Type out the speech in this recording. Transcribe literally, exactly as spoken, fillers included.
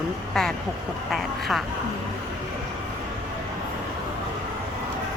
ย์ แปดหกหกแปด ค่ะ